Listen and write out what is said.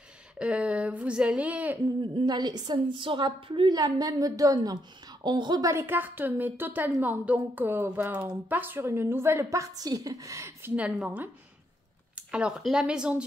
Ça ne sera plus la même donne. On rebat les cartes, mais totalement. Donc, on part sur une nouvelle partie, finalement. Hein. Alors, la maison du